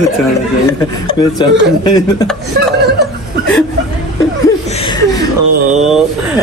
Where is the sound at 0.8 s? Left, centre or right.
Centre.